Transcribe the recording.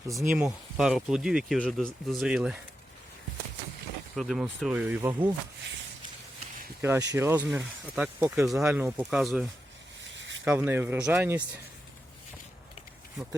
Зніму пару плодів, які вже дозріли. Продемонструю і вагу, і кращий розмір. А так поки в загальному показую, яка в неї врожайність. На